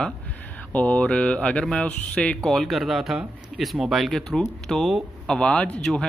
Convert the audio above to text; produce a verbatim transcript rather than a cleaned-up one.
और अगर मैं उससे कॉल कर रहा था इस मोबाइल के थ्रू तो आवाज़ जो है।